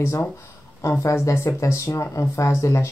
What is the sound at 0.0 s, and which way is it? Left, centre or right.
Speech, left.